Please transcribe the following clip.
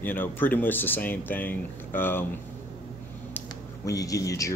You know, pretty much the same thing when you get your